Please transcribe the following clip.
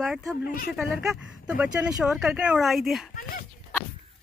Bird था blue से colour का, तो बच्चों ने शोर करके उड़ा ही दिया।